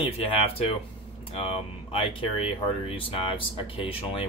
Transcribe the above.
If you have to. I carry harder use knives occasionally.